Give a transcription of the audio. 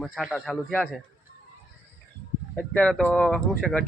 છાંટા ચાલુ થયા છે અત્યારે તો. શું છે કે.